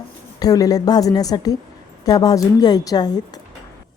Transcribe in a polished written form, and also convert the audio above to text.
ठेवलेल्या आहेत भाजण्यासाठी, त्या भाजून घ्यायच्या आहेत.